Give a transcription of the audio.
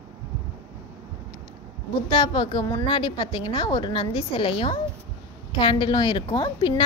புத்தாப்பாவுக்கு முன்னாடி பார்த்திங்கன்னா ஒரு நந்தி சிலையும் கேண்டிலும் இருக்கும்.